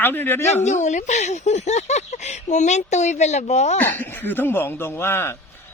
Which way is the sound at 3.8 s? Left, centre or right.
Left.